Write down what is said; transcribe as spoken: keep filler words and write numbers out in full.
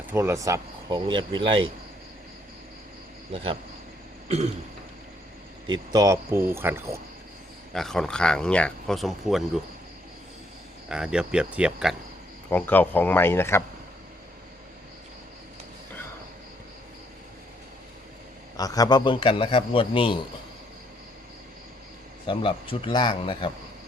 โทรศัพท์ของยัดวิไล นะครับ ติดต่อปูขัน อ่าค่อนข้างยากพอสมควรอยู่ อ่าเดี๋ยวเปรียบเทียบกันของเก่าของใหม่นะครับ อ่าครับมาเบิ่งกันนะครับ งวดนี้ สำหรับชุดล่างนะครับ